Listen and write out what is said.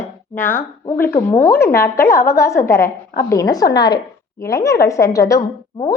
நான் உங்களுக்கு 3 நாட்கள் அவகாசம் தரேன் அப்படின்னு சொன்னாரு. இளைஞர்கள் சென்றதும்.